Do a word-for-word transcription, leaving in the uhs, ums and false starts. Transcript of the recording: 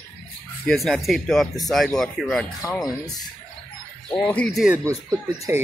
He has not taped off the sidewalk here on Collins. All he did was put the tape.